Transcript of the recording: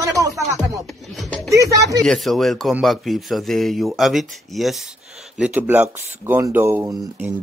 Dem house and lock dem up. These are people. Yes, so welcome back, peeps. So there you have it. Yes, Little Blacks gunned down in